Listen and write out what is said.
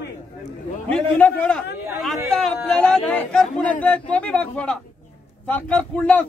मी जुनं सोडा, आता आपल्याला सरकार कुणाचं आहे तो बी भाग सोडा, सरकार कुठला.